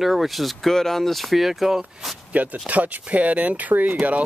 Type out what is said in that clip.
Which is good on this vehicle. You got the touchpad entry. You got all